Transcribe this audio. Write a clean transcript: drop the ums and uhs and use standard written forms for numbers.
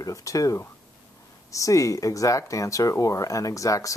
Root of 2. C. Exact answer or an exact